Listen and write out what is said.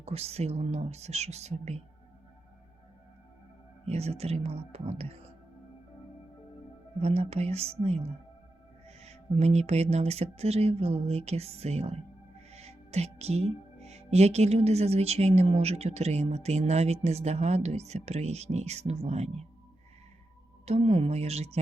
Яку силу носиш у собі. Я затримала подих. Вона пояснила. В мені поєдналися три великі сили, такі, які люди зазвичай не можуть отримати і навіть не здогадуються про їхнє існування. Тому моє життя.